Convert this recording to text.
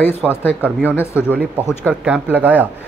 कई स्वास्थ्य कर्मियों ने सुजौली पहुंचकर कैंप लगाया।